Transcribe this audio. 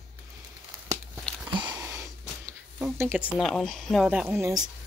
I don't think it's in that one. No, that one is.